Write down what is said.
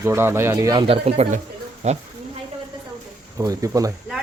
जोडा आलाय आणि अंधार पण पडलाय. हा, होय, ते पण आहे.